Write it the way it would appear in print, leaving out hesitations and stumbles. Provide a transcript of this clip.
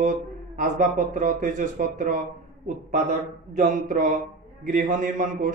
আসবাবপত্র, তৈজসপত্র, উৎপাদক যন্ত্র, গৃহ নির্মাণ।